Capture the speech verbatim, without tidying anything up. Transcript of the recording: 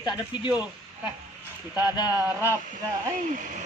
Kita ada video, kita ada rap, kita, ay.